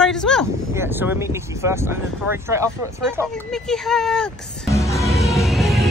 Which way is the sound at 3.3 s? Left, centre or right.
Centre.